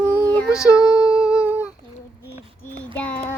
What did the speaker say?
무서워.